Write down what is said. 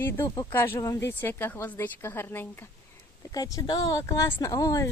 Йду, покажу вам, дивіться, яка гвоздичка гарненька. Така чудова, класна. Ой,